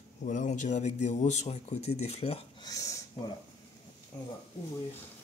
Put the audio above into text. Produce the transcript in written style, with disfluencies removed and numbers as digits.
Voilà, on dirait avec des roses sur les côtés, des fleurs. Voilà, on va ouvrir.